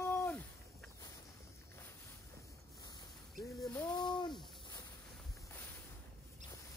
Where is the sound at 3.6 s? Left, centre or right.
Centre.